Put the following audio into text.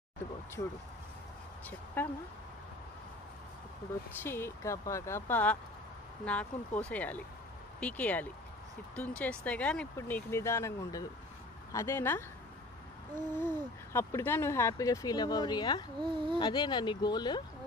ఇదిగో చూడు, చెప్పామా? ఇప్పుడు వచ్చి గబా గబా నాకుని కోసేయాలి, పీకేయాలి. ఇది తుంచేస్తే కానీ ఇప్పుడు నీకు నిదానంగా ఉండదు. అదేనా? అప్పుడుగా నువ్వు హ్యాపీగా ఫీల్ అవ్వవు రియా? అదేనా నీ గోల్?